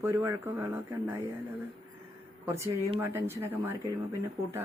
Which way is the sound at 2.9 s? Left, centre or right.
Centre.